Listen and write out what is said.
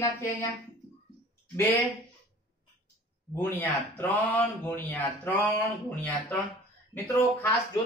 નાખીએ અહીંયા 2 ગુણ્યા 3 ગુણ્યા 3 ગુણ્યા 3. મિત્રો, ખાસ જો.